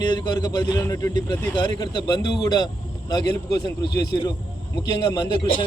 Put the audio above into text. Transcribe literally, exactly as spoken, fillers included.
నియోజకవర్గ పరిధిలో ఉన్నటువంటి ప్రతి కార్యకర్త బంధువు కూడా నా గెలుపు కోసం కృషి చేసిర్రు. ముఖ్యంగా మందకృష్ణ.